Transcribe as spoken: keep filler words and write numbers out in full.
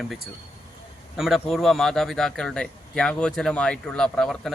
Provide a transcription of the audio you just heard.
ആരംഭിച്ചത്. നമ്മുടെ പൂർവ്വ മാതാപിതാക്കളുടെ ത്യാഗോജ്ജലമായിട്ടുള്ള പ്രവർത്തന.